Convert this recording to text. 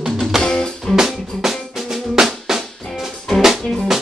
(no speech)